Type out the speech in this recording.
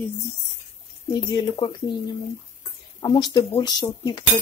Ездить неделю как минимум. А может и больше. Вот некоторые.